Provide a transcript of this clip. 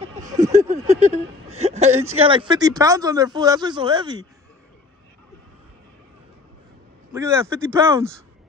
It's got like 50 pounds on there, fool. That's why it's so heavy. Look at that, 50 pounds.